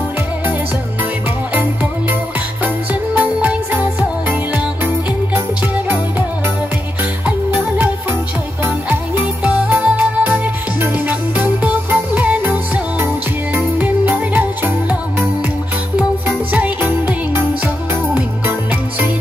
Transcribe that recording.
Để giờ người bỏ em cô liêu, phận duyên mong manh ra rời lặng yên cách chia đôi đời. Anh ở nơi phương trời còn ai nghĩ tới, người nặng tương tư khoác lên u sầu triền miên nỗi đau trong lòng, mong phút giây yên bình dẫu mình còn nặng suy.